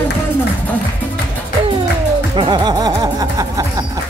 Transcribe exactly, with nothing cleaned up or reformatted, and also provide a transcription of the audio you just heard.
Palma.